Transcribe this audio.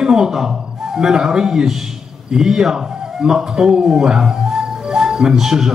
نوطة من عريش هي مقطوعة من شجرة.